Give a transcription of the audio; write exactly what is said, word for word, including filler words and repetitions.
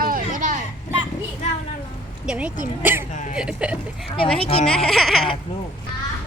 ก็ได้ พี่เราเราเรา เดี๋ยวไม่ให้กิน เดี๋ยวไม่ให้กินนะ ขาดลูก